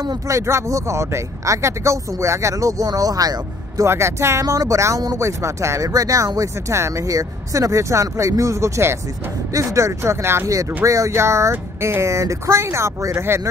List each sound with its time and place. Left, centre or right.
0.3 s speech: right
3.8 s speech: right
5.9 s speech: right